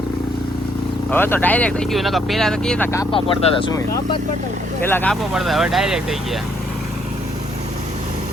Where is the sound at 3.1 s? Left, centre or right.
Centre.